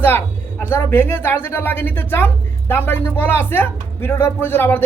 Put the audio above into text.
আর যারা ভেঙে যার যেটা লাগে নিতে চান, দামটা কিন্তু বলা আছে, ভিডিওটার প্রয়োজন আবার।